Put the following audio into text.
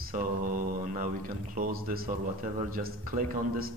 So now we can close this or whatever. Just click on this.